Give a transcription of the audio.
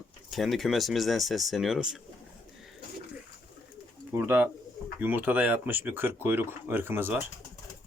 Kendi kümesimizden sesleniyoruz. Burada yumurtada yatmış bir kırk kuyruk ırkımız var.